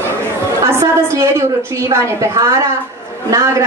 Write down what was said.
A sada slijedi uručivanje pehara, nagrada.